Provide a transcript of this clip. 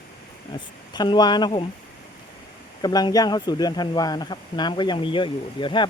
ธันวานะผม กำลังย่างเข้าสู่เดือนธันวานะครับ น้ำก็ยังมีเยอะอยู่ เดี๋ยวถ้า